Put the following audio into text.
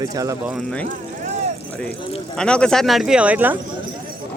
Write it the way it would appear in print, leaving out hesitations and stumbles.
చాలా బాగున్నాయి. మరి అన్న ఒకసారి నడిపియావా ఇట్లా?